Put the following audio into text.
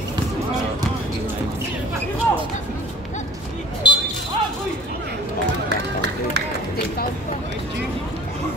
Take out.